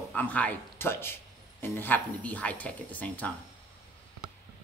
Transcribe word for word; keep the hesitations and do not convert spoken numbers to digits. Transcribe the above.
I'm high touch and happen to be high tech at the same time.